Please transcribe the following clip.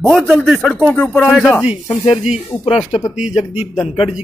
बहुत जल्दी सड़कों के ऊपर आएगा। शमशेर जी, उपराष्ट्रपति जगदीप धनखड़ जी।